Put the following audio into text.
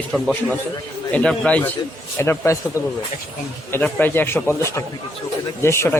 Stone বসানো আছে। এটার প্রাইস কত পড়বে? এটার প্রাইস 150 টাকা, 150 টাকা।